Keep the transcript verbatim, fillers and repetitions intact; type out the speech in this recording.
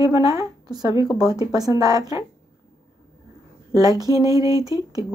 बनाया तो सभी को बहुत ही पसंद आया फ्रेंड। लग ही नहीं रही थी कि।